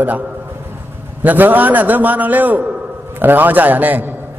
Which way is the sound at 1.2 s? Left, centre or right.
Right.